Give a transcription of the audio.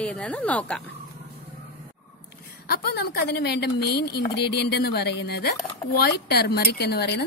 ചെയ്യുന്നതെന്ന് നോക്കാം. അപ്പോൾ നമുക്കതിന് വേണ്ട മെയിൻ ഇൻഗ്രീഡിയന്റ് എന്ന് പറയുന്നത് വൈറ്റ് ടെർമറിക് എന്ന് പറയുന്ന